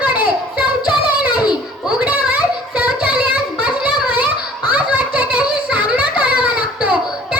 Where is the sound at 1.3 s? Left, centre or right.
Centre.